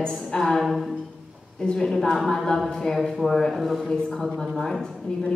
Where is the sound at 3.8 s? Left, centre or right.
Centre.